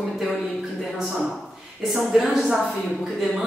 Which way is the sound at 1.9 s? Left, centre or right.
Centre.